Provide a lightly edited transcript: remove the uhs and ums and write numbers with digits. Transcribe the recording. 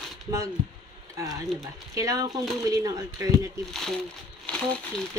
Ano ba? Kailangan kong bumili ng alternative coffee.